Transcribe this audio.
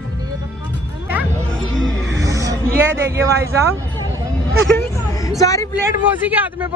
ये देखिए भाई साहब, सारी प्लेट मौसी के हाथ में।